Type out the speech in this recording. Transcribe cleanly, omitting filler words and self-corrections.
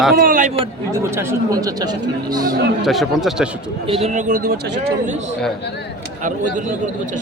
কোনো লাইভ দেবো 450, 440। 450, 440। এই ধরনের করে দেবো 440। হ্যাঁ। আর ওই ধরনের করে দেবো।